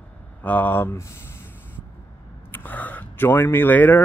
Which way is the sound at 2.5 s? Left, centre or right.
Left.